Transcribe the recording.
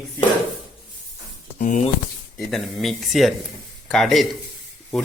ಇದನ್ನು ಮಿಕ್ಸಿಯಲ್ಲಿ ಕಡೆದು.